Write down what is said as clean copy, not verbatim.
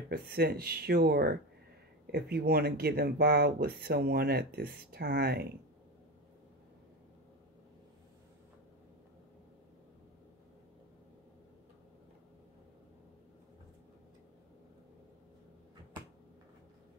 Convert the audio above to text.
Sure if you want to get involved with someone at this time.